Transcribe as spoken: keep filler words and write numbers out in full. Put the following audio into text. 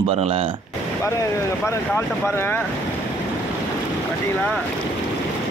பாருங்களேன். பாருங்க, இங்க பாருங்க, கால்ட்ட பாருங்க, பார்த்தீங்களா?